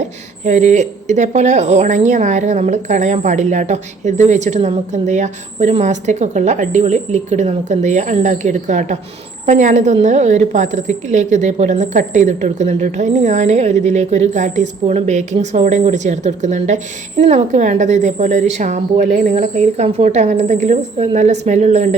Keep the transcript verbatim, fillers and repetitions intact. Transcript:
ഒരു ഇതേപോലെ ഉണങ്ങിയ നാരങ്ങ നമ്മൾ കളയാൻ പാടില്ല കേട്ടോ. ഇത് വെച്ചിട്ട് നമുക്ക് എന്ത് ചെയ്യാം, ഒരു മാസത്തേക്കൊക്കെ ഉള്ള അടിപൊളി ലിക്വിഡ് നമുക്ക് എന്ത് ചെയ്യാം, ഉണ്ടാക്കിയെടുക്കാം കേട്ടോ. അപ്പം ഞാനിതൊന്ന് ഒരു പാത്രത്തിലേക്ക് ഇതേപോലെ ഒന്ന് കട്ട് ചെയ്തിട്ട് കൊടുക്കുന്നുണ്ട് കേട്ടോ. ഇനി ഞാൻ ഒരു ഇതിലേക്ക് ഒരു കാൽ ടീസ്പൂൺ ബേക്കിംഗ് സോഡയും കൂടി ചേർത്ത് കൊടുക്കുന്നുണ്ട്. ഇനി നമുക്ക് വേണ്ടത് ഇതേപോലെ ഒരു ഷാമ്പു അല്ലെങ്കിൽ നിങ്ങളുടെ കയ്യിൽ കംഫോർട്ട് അങ്ങനെ എന്തെങ്കിലും നല്ല സ്മെല്ലുള്ളതുണ്ടെങ്കിൽ.